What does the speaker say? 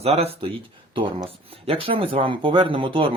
Зараз стоїть тормоз. Якщо ми з вами повернемо тормоз